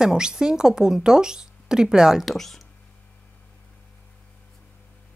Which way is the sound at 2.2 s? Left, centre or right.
Centre.